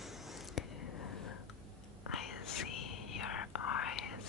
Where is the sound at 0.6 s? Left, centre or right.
Left.